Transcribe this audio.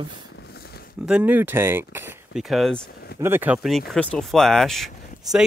The new tank, because another company, Krystal Flash,